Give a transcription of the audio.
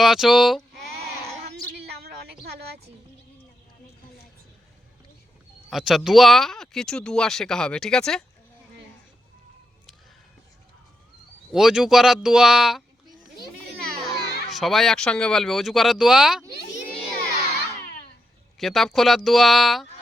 আছো? আলহামদুলিল্লাহ, আমরা অনেক ভালো আছি। আচ্ছা, দোয়া, কিছু দোয়া শেখা হবে, ঠিক আছে? ওযু করার দোয়া সবাই একসঙ্গে বলবে। ওযু করার দোয়া, কেতাব খোলার দোয়া।